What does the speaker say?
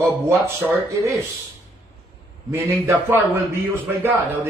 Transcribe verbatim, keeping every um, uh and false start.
Of what sort it is. Meaning the fire will be used by God. Now,